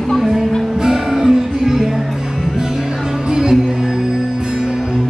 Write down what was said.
Rindu dia, inginkan dia.